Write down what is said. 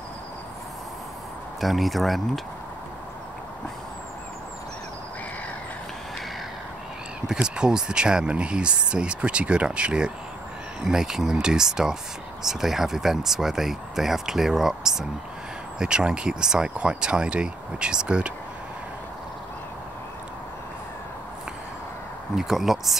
Down either end. And because Paul's the chairman, he's pretty good actually at making them do stuff. So they have events where they have clear ups and they try and keep the site quite tidy, which is good. And you've got lots